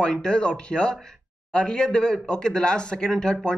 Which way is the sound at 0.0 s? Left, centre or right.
Centre.